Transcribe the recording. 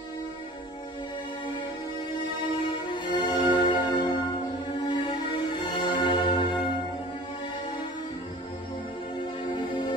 (no speech)